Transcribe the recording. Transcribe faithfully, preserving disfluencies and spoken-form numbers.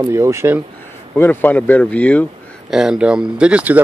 On the ocean. We're gonna find a better view, and um, they just do that.